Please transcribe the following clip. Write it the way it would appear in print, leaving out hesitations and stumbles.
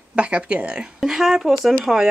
Backup-grejer. Den här påsen har jag.